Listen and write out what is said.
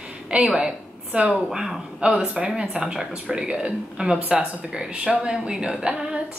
Anyway, so wow. Oh, the Spider-Man soundtrack was pretty good. I'm obsessed with The Greatest Showman. We know that.